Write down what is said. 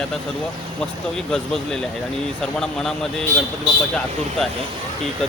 आता सर्व मस्त गजबजलेले आहेत आणि सर्वांना मनामध्ये गणपती बाप्पाची आतुरता आहे की कधी.